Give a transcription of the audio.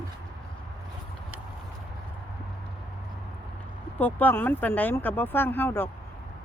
ปกป้องมันปานใดมันก็บ่ฟังเฮาดอก